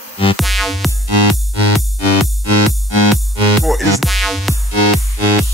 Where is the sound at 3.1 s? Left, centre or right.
Centre.